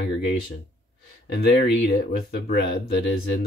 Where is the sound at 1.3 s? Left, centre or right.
Left.